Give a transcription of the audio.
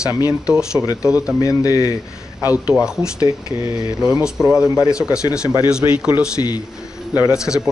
Sobre todo también de autoajuste, que lo hemos probado en varias ocasiones en varios vehículos y la verdad es que se